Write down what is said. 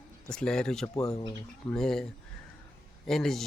तसल्या ॲरोच्या म्हणजे एनर्जी.